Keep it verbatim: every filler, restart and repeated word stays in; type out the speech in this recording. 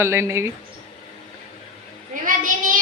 લઈને આવી. રેવા દે ને.